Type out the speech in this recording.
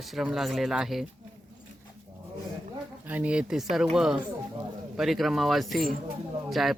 आश्रम लागलेला आहे आणि येथे सर्व परिक्रमावासी चाय.